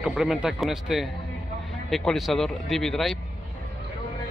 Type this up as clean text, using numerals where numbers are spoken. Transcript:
Complementa con este ecualizador DB Drive.